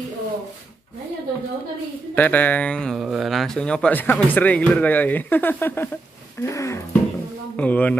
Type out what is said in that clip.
Teteng, oh, langsung nyoba sak mixer iki, Lur, kayake. Oh.